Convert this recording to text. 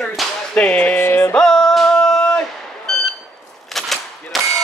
Stand by.